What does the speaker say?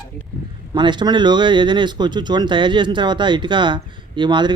మన ఇష్టమైన లోగో ఏదైనా వేసుకోవచ్చు. చూడండి, తయారు చేసిన తర్వాత ఇటుక ఈ మాదిరిగా.